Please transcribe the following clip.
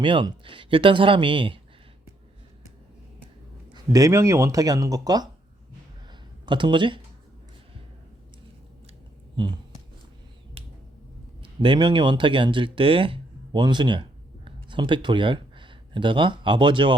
일단 사람이 4명이 원탁에 앉는 것과 같은 거지? 4명이 원탁에 앉을 때 원순열 3팩토리얼 에다가 아버지와